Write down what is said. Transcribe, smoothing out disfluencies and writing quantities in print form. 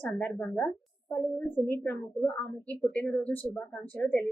సందర్భంగా పలువురు సినీ ప్రముఖులు ఆమెకి పుట్టినరోజు శుభాకాంక్షలు.